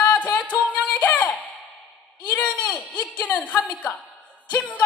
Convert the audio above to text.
대통령에게 이름이 있기는 합니까?